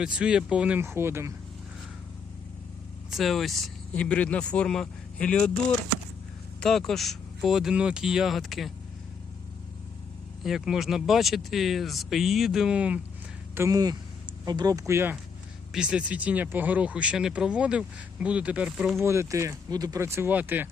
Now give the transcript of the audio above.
Працює повним ходом. Це ось гібридна форма Геліодор, також поодинокі ягодки. Як можна бачити, з оїдіумом. Тому обробку я після цвітіння по гороху ще не проводив. Буду тепер проводити, буду працювати.